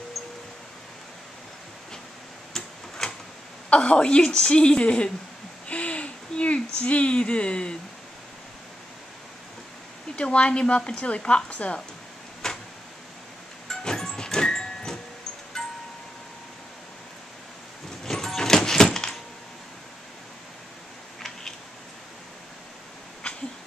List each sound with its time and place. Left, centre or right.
2.5 s tick-tock: centre
3.7 s a woman's voice: left
5.7 s a sound: left
10.1 s a woman's voice: left
12.4 s a sound: centre
13.7 s music: centre
18.0 s music: centre